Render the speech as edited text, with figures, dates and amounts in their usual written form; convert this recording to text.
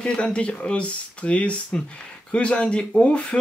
Geht an dich aus Dresden. Grüße an die O.